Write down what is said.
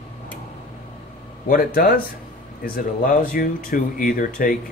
What it does is it allows you to either take